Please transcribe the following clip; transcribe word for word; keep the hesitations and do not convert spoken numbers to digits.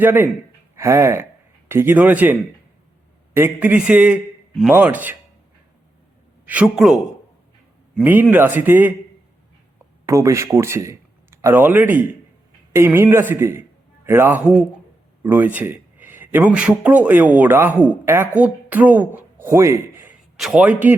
জানেন? হ্যাঁ, ঠিকই ধরেছেন, একত্রিশে মার্চ শুক্র মীন রাশিতে প্রবেশ করছে। আর অলরেডি এই মীন রাশিতে রাহু রয়েছে এবং শুক্র ও রাহু একত্র হয়ে ছয়টি।